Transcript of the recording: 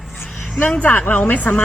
เนื่องจากเราไม่สามารถ